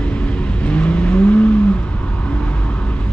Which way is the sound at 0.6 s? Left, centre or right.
Left.